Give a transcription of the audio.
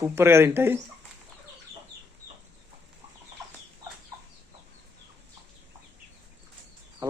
సూపర్గా తింటాయి.